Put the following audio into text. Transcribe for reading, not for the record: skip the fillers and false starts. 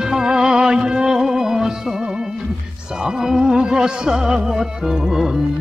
하여서 싸우고 싸웠던.